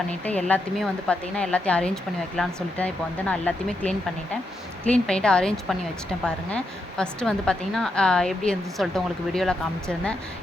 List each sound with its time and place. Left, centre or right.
0.1 s a woman's voice: centre